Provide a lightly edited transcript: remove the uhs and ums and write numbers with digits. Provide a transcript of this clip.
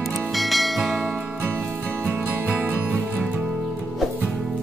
(no speech)